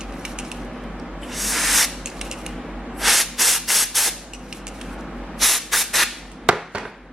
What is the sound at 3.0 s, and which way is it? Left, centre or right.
Spray, centre.